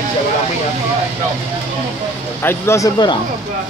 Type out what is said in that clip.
Ai tu doar să băram.